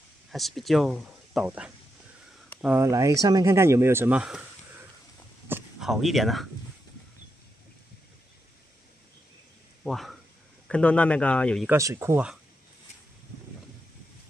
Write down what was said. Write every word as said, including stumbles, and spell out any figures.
还是比较陡的。呃，来上面看看有没有什么好一点的。哇，看到那边个有一个水库啊。